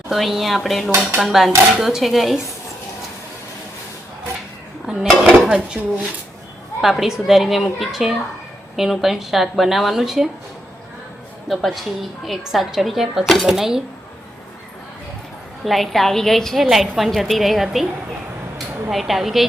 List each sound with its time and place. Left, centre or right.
0.1 s a woman's voice: centre
4.9 s a woman's voice: centre
5.5 s dishes: centre
6.8 s a woman's voice: centre
11.4 s a woman's voice: centre
13.5 s dishes: centre
15.6 s a woman's voice: centre
18.5 s a sound: centre